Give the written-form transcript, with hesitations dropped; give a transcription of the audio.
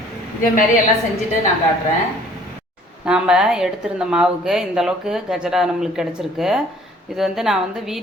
இதே மாதிரி எல்லாம் செஞ்சுட்டு நான் காட்டுறேன். நாம் எடுத்திருந்த மாவுக்கு இந்த அளவுக்கு கஜடா நம்மளுக்கு கிடச்சிருக்கு. இது வந்து நான் வந்து